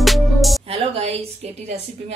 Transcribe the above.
Hello guys, KT recipe में।